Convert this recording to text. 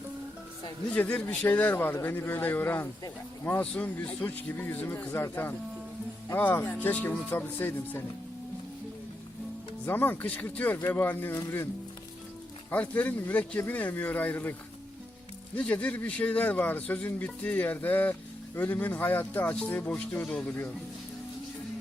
Nicedir bir şeyler var beni böyle yoran, masum bir suç gibi yüzümü kızartan. Ah, keşke unutabilseydim seni. Zaman kışkırtıyor vebalini ömrün. Harflerin mürekkebini emiyor ayrılık. Nicedir bir şeyler var sözün bittiği yerde, ölümün hayatta açtığı boşluğu dolduruyor.